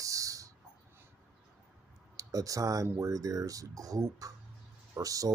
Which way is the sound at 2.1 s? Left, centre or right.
Right.